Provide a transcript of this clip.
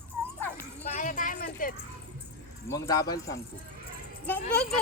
पाय काय म्हणतात? मग दाबायला सांगतो.